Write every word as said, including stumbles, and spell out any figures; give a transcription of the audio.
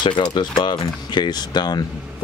Check out this bobbin case down.